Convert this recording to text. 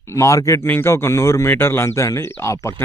మార్కెట్ని ఇంకా ఒక 100 మీటర్లు అంతే అండి. ఆ పక్కన.